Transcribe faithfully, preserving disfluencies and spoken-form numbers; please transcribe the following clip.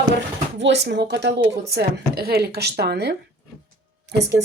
Восьмого каталогу — це гелі каштани.